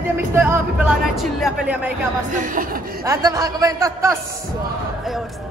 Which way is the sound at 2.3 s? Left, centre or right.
Right.